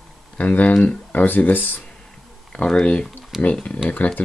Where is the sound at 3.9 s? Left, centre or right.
Left.